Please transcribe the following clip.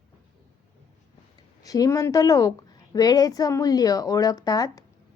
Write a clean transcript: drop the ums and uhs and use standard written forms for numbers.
श्रीमंत लोक वेळेचं मूल्य ओळखतात.